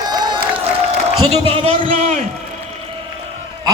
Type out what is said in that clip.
শুধু বাবর নয়।